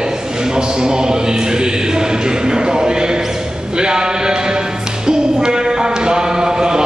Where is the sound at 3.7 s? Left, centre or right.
Right.